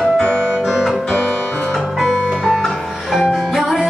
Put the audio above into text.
그녀를.